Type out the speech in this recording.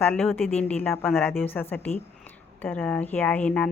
चालले होते दिंडीला 15 दिवसासाठी. तर हे आहे.